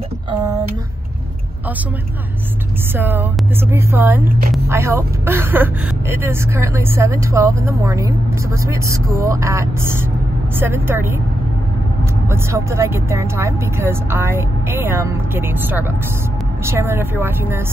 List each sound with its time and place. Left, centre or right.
3.0 s speech: centre
4.4 s a woman's voice: right
4.6 s speech: centre
12.3 s speech: centre